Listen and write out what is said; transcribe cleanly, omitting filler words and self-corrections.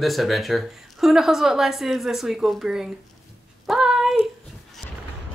This adventure. Who knows what lessons this week will bring. Bye!